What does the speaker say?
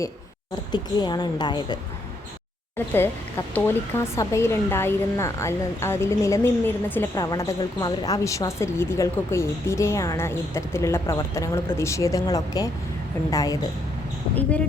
പ്രവർത്തിക്കുകയാണ് ഉണ്ടായത്. കാലത്ത് കത്തോലിക്ക സഭയിലുണ്ടായിരുന്ന, അതിൽ നിലനിന്നിരുന്ന ചില പ്രവണതകൾക്കും അവർ ആ വിശ്വാസ രീതികൾക്കൊക്കെ എതിരെയാണ് ഇത്തരത്തിലുള്ള പ്രവർത്തനങ്ങളും പ്രതിഷേധങ്ങളൊക്കെ ഉണ്ടായത്. ഇവരുടെ.